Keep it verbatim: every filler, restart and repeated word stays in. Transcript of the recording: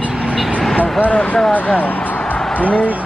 അവസാനം ഒറ്റ വാക്കാണ്. ഇനി.